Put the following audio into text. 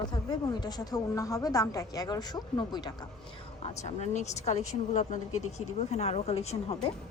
থাকবে এবং এটার সাথে ওড়না হবে। দামটা কি 1190 টাকা। আচ্ছা, আমরা নেক্সট কালেকশনগুলো আপনাদেরকে দেখিয়ে দিব। এখানে আরও কালেকশন হবে।